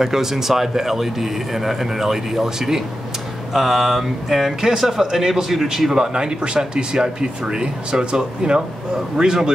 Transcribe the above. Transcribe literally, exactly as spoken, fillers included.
That goes inside the L E D in, a, in an L E D L C D. Um, and K S F enables you to achieve about ninety percent D C I P three, so it's a you know reasonably